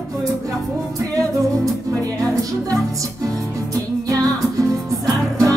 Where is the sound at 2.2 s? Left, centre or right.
Right.